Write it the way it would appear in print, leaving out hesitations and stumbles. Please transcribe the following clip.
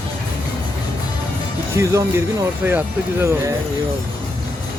211 bin ortaya attı. Güzel oldu. İyi oldu.